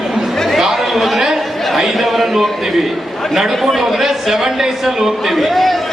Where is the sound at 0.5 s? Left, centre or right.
Centre.